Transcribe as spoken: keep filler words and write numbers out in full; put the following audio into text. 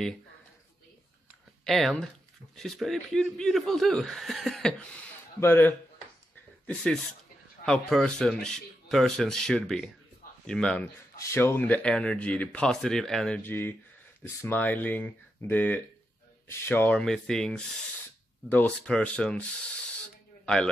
And she's pretty beautiful too. But uh, this is how person sh- persons should be. You man, showing the energy, the positive energy, the smiling, the charmy things. Those persons I love.